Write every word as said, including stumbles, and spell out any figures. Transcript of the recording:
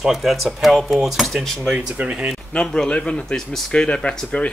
Like that, so power boards, extension leads are very handy. Number eleven, these mosquito bats are very